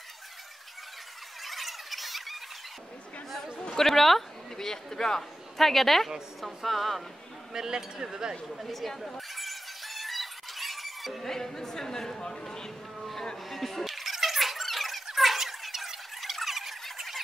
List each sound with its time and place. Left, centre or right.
1.4 s a sound: centre
3.7 s speech: centre
4.6 s speech: centre
5.6 s speech: centre
7.5 s speech: centre
8.7 s music: centre
11.2 s a sound: centre
13.5 s squeak: centre
15.1 s a sound: centre
16.8 s squawk: centre